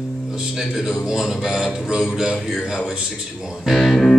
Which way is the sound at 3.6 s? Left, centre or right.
Centre.